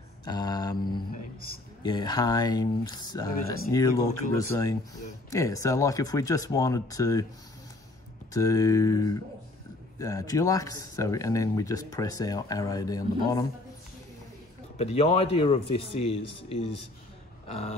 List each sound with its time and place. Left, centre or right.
0.2 s speech: centre
8.3 s speech: centre
14.8 s a man's voice: left
17.5 s a sound: left